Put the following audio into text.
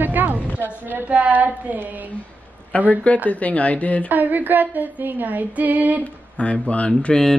Check out. Just did a bad thing. I regret the thing I did. I regret the thing I did. I'm wondering.